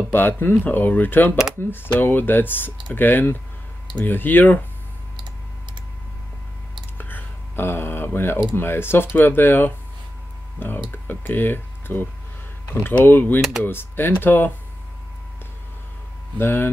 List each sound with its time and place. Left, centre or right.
0.1 s speech: left
7.0 s a sound: left
8.5 s speech: left
10.9 s speech: left
13.4 s speech: centre
13.7 s speech: left
16.3 s speech: left